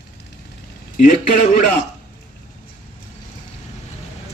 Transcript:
ఎక్కడ కూడా.